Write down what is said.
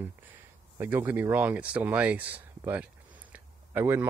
Like, don't get me wrong, it's still nice, but I wouldn't